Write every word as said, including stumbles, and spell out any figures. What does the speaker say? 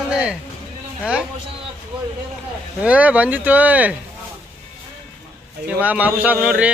ಏ ಬಂದಿತ್ತು. ಇವ ಮಾಬು ಸಾಬ್ ನೋಡ್ರಿ.